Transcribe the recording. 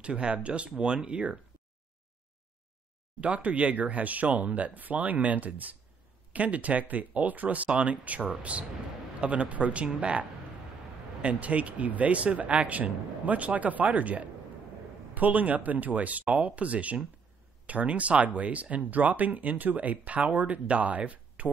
to have just one ear. Dr. Yeager has shown that flying mantids can detect the ultrasonic chirps of an approaching bat and take evasive action much like a fighter jet, pulling up into a stall position, turning sideways, and dropping into a powered dive